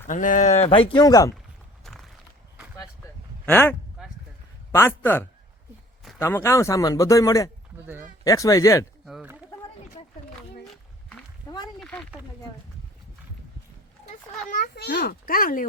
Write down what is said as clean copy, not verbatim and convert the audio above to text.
અને ભાઈ, કયું ગામ? હે, પાસ્તર. તમે કામ સામાન બધોય મળે? XYZ. તમારે નહીં પાસ્તર. હા, કાં લેવું?